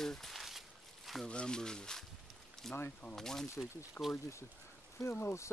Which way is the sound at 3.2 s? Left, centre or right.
Centre.